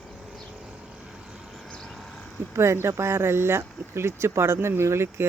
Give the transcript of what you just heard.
ഇപ്പോൾ എന്റെ പയറെല്ലാം കിളിച്ച് പടർന്ന് മുകളിൽ.